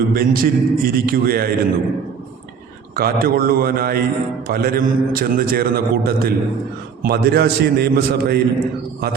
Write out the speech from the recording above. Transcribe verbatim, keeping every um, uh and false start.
ബെഞ്ചിൽ ഇരിക്കുകയായിരുന്നു. കാറ്റുകൊള്ളുവാനായി പലരും ചെന്നു ചേർന്ന കൂട്ടത്തിൽ മദിരാശി നിയമസഭയിൽ.